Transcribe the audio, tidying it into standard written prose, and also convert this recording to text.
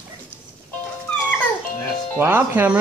Wow, Cameron.